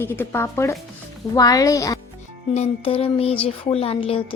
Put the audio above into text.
की ते पापड वाळले. नंतर मी जे फूल आणले होते.